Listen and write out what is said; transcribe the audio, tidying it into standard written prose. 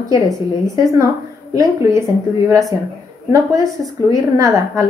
Quieres y le dices no, lo incluyes en tu vibración. No puedes excluir nada. A